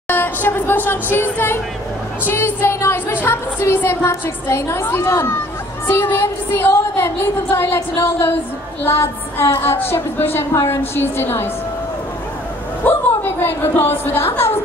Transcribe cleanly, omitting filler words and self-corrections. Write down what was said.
Shepherd's Bush on Tuesday night, which happens to be St. Patrick's Day. Nicely done. So you'll be able to see all of them, Lethal Dialect and all those lads at Shepherd's Bush Empire on Tuesday night. One more big round of applause for that. That was